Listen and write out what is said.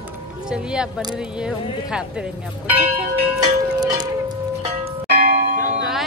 चलिए आप बने रहिए, हम दिखाते रहेंगे आपको, ठीक है।